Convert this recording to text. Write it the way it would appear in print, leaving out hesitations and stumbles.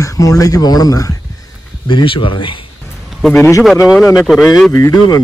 മുകളിലേക്ക് പോകണമെന്നാ ബിനീഷ് പറഞ്ഞേ. അപ്പൊ ബിനീഷ് പറഞ്ഞ പോലെ തന്നെ കുറേ വീടുകളുണ്ട്.